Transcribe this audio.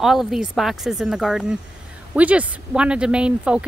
All of these boxes in the garden. We just wanted to main focus.